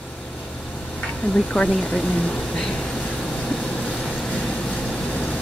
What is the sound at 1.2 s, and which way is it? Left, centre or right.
Speech, left.